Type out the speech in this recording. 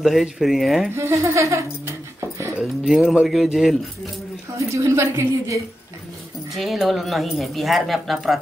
दहेज फ्री है, जीवन भर के लिए जेल। जीवन भर के लिए जेल। जेल वोल नहीं है बिहार में, अपना।